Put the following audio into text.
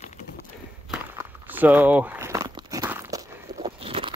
So.